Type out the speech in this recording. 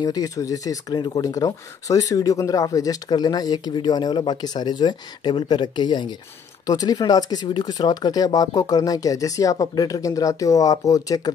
होती, इस वजह से स्क्रीन रिकॉर्डिंग कर रहा हूँ। सो इस वीडियो के अंदर आप एडजस्ट कर लेना, एक ही वीडियो आने वाला, बाकी सारे जो है टेबल पर रख के ही आएंगे। तो चलिए फ्रेंड आज की इस वीडियो की शुरुआत करते हैं। अब आपको करना क्या है, जैसे आप अपडेटर के अंदर आते हो आपको चेक करते